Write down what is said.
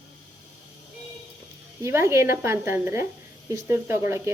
ಇವಾಗ ಏನಪ್ಪ ಅಂತಂದರೆ ಇಷ್ಟು ದುಡ್ಡು ತೊಗೊಳಕ್ಕೆ.